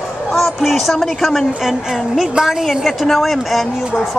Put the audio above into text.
Oh, please, somebody come and meet Barney and get to know him, and you will fall.